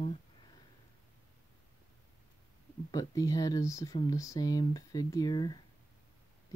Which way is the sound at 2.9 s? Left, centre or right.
Centre.